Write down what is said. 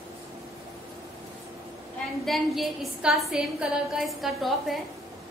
And then ये इसका same colour का इसका टॉप है।